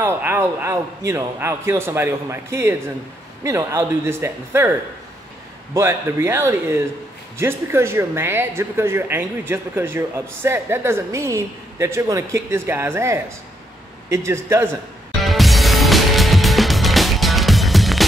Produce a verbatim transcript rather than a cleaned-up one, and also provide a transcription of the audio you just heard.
I'll, I'll, you know, I'll kill somebody over my kids, and, you know, I'll do this, that, and the third. But the reality is, just because you're mad, just because you're angry, just because you're upset, that doesn't mean that you're gonna kick this guy's ass. It just doesn't.